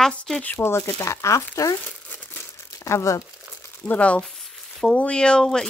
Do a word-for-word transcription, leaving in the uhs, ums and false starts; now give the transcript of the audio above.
Cross stitch, we'll look at that after. I have a little folio, what